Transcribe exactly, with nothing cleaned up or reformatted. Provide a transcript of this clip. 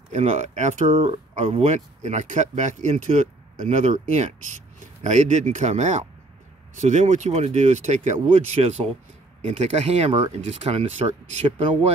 And, uh, after I went and I cut back into it another inch. Now it didn't come out. So then what you want to do is take that wood chisel and take a hammer and just kind of start chipping away.